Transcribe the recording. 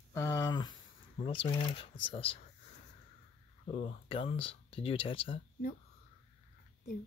What else do we have? What's this? Oh, guns. Did you attach that? Nope. There.